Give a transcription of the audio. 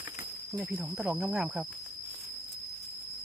นี่พี่น้อง ตะดอกงามๆ ครับ